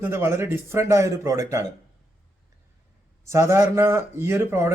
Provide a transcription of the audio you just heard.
വളരെ ഡിഫറെന്റ് ആയ ഒരു പ്രോഡക്റ്റ് ആണ്. സാധാരണ ഈ ഒരു പ്രോഡക്റ്റ്.